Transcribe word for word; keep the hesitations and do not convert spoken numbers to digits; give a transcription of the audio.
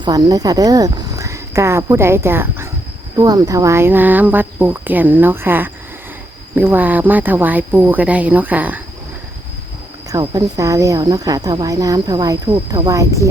ฝันเลยค่ะเด้อกาผู้ใดจะ ร่วมถวายน้ำวัดปู่แก่นเนาะค่ะ หรือว่ามาถวายปูก็ได้เนาะค่ะ เขาพรรษาแล้วเนาะค่ะ ถวายน้ำถวายธูปถวายเทียน